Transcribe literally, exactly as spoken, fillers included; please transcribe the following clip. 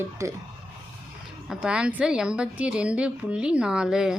எட்டு. அப்போ ஆன்சர் எண்பத்தி ரெண்டு புள்ளி நாலு.